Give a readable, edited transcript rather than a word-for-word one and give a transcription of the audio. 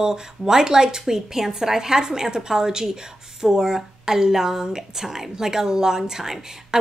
Wide leg tweed pants that I've had from Anthropologie for a long time, like a long time.